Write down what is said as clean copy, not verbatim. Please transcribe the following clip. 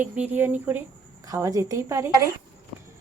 বিরিয়ানি করে খাওয়া যেতেই পারে।